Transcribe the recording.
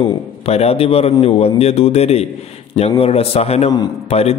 പരാതി പറഞ്ഞു, വന്ധ്യദൂതരെ, ഞങ്ങളുടെ സഹനം പരിധി